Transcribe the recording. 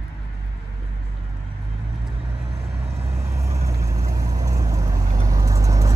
(no speech)